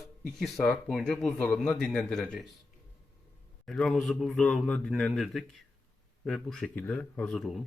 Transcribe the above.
2 saat boyunca buzdolabında dinlendireceğiz. Helvamızı buzdolabında dinlendirdik ve bu şekilde hazır olmuş.